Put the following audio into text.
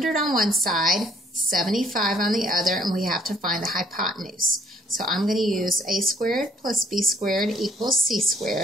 On one side, 75 on the other, and we have to find the hypotenuse. So I'm going to use a squared plus b squared equals c squared.